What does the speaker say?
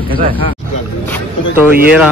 कैसा है? तो ये रहा।